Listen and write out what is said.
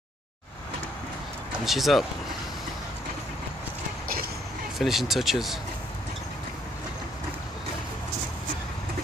And she's up. Finishing touches.